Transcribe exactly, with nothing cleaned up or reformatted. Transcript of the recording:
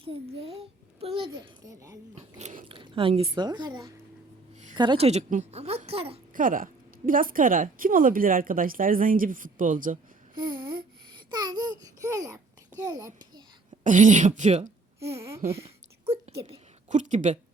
Şimdi bunu gösterelim bakalım. Hangisi o? Kara. Kara çocuk mu? Ama kara. Kara. Biraz kara. Kim olabilir arkadaşlar? Zenci bir futbolcu. Hı. Tane şöyle yap, şöyle yapıyor. Öyle yapıyor. Hı. Kurt gibi. Kurt gibi.